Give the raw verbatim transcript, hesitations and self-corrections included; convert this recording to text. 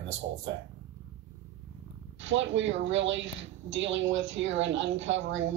This whole thing. What we are really dealing with here and uncovering.